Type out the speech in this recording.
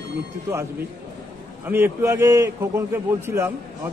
মৃত্যু তো আসবেই। আমি একটু আগে খোকনকে বলছিলাম,